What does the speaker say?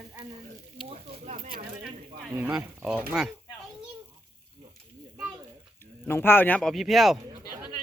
อันหมูสุกแล้วแม่ มา ออกมา น้องพาวยับออกพี่แพ้ว